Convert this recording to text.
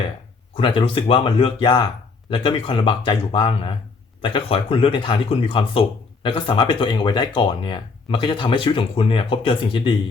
คุณอาจจะรู้สึกว่ามันเลือกยาก และก็มีความลำบากใจอยู่บ้างนะ แต่ก็ขอให้คุณเลือกในทางที่คุณมีความสุข แล้วก็สามารถเป็นตัวเองเอาไว้ได้ก่อนเนี่ย มันก็จะทำให้ชีวิตของคุณเนี่ยพบเจอสิ่งที่ดี